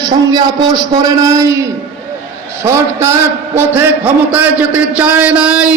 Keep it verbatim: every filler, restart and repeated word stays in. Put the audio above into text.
সঙ্গে আপোষ করে নাই, সরকার পথে ক্ষমতায় যেতে চায় নাই।